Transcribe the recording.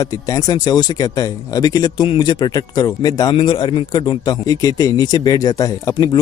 Thanks and Xiao से कहता है अभी के लिए तुम मुझे प्रोटेक्ट करो, मैं दामिंग और अर्मिंग का ढूंढता हूँ। ये कहते ही नीचे बैठ जाता है। अपनी ब्लू।